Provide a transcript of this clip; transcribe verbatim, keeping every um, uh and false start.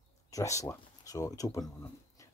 Dressler. So it's up and running.